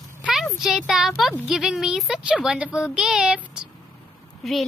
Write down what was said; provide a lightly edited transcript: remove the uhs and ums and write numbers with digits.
Thanks, Jaita, for giving me such a wonderful gift. Really?